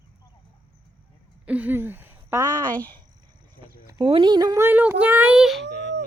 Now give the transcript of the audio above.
อื้อหือไป โอ้นี่น้องเมยลูกใหญ่